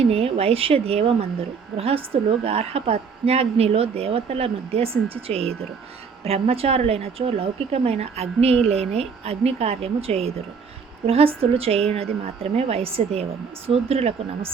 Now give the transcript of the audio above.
దీనినే వైశ్వదేవమందురు. గృహస్థులు గార్హపత్యాగ్నిలో దేవతల నుద్దేశించి చేయుదురు. బ్రహ్మచారులైనచో లౌకికమైన అగ్ని లేని అగ్నికార్యము చేయుదురు. గృహస్థులు చేయునది మాత్రమే వైశ్వదేవము. శూద్రులకు.